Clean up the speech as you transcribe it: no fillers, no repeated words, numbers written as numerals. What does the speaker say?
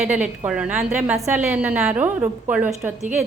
ಸೈಡಲ್ಲಿ ಇಟ್ಕೊಳ್ಳೋಣ. ಅಂದರೆ ಮಸಾಲೆಯನ್ನು ನಾವು ರುಬ್ಕೊಳ್ಳುವಷ್ಟೊತ್ತಿಗೆ.